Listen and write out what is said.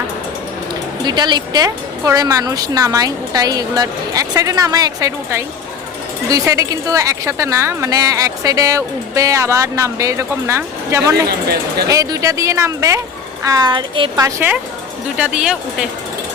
দুইটা লিফটে করে মানুষ নামায় উঠাই, এগুলো এক সাইডে নামায় এক সাইডে উঠাই, দুই সাইডে কিন্তু একসাথে না, মানে এক সাইডে উঠবে আবার নামবে এরকম না। যেমন এই দুইটা দিয়ে নামবে আর এই পাশে দুইটা দিয়ে উঠে।